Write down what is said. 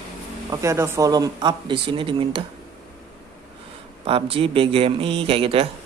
Oke, ada volume up di sini diminta. PUBG, BGMI kayak gitu ya.